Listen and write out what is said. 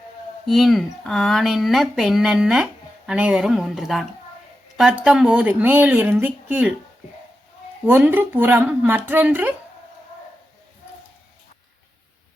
இன் ஆணென்ன பெண்ணென்ன அனைவரும் ஒன்றுதான். 19. மேலிருந்து கீழ். ஒன்று புறம், மற்றொன்று.